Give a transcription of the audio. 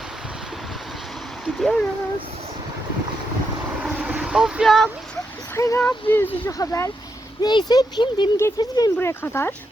Gidiyoruz. Of ya, bu çok fena bir üzücü haber. Neyse, pindim getirdi beni buraya kadar.